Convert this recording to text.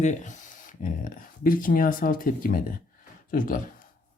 Bir kimyasal tepkimede çocuklar.